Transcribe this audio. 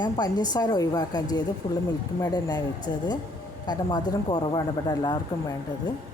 ഞാൻ പഞ്ചസാര ഒഴിവാക്കാൻ ചെയ്ത് full milk made തന്നെ വെച്ചത്. കാരണം മധുരം കുറവാണ് ഇവിടെ എല്ലാവർക്കും വേണ്ടത്.